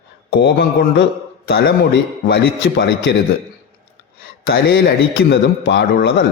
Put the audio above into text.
കോപം കൊണ്ട് തലമുടി വലിച്ചു പറിക്കരുത്. തലയിലടിക്കുന്നതും പാടുള്ളതല്ല.